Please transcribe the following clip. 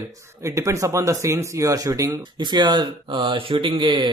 It depends upon the scenes you are shooting. If you are shooting a